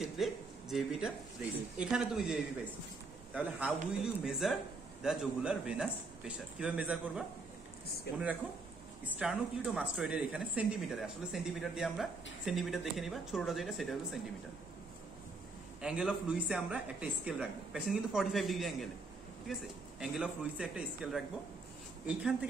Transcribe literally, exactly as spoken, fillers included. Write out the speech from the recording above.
ক্ষেত্রে জেভিপিটা রেইজ। এখানে তুমি জেভিপি পাইছো, তাহলে how will you measure the jugular venous pressure? কিভাবে মেজার করবা? মনে রাখো, স্টার্নোক্লিডোমাস্টয়েডের এখানে সেন্টিমিটারে, আসলে সেন্টিমিটার দিয়ে আমরা সেন্টিমিটার দেখে নিবা, ছোটটা যেটা সেটা হলো centimetre. Angle of লুইসে আমরা একটা স্কেল রাখবো, পেশেন্ট কিন্তু forty five degree অ্যাঙ্গেলে, ঠিক আছে? অ্যাঙ্গেল অফ লুইসে একটা স্কেল রাখবো, এইখান থেকে।